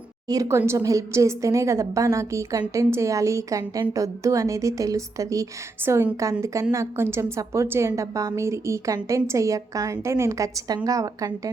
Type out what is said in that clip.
మీరు కొంచెం హెల్ప్ చేస్తేనే కదబ్బా నాకు ఈ కంటెంట్ చేయాలి, ఈ కంటెంట్ వద్దు అనేది తెలుస్తుంది. సో ఇంకా అందుకని నాకు కొంచెం సపోర్ట్ చేయండి అబ్బా. మీరు ఈ కంటెంట్ చెయ్యక్క అంటే నేను ఖచ్చితంగా ఆ కంటెంట్.